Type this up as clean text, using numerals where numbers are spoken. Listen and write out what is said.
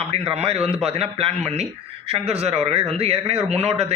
அப்படின்ற மாதிரி வந்து பார்த்தீங்கன்னா பிளான் பண்ணி சங்கர் சார் அவர்கள் வந்து ஏற்கனவே ஒரு முன்னோட்டத்தை.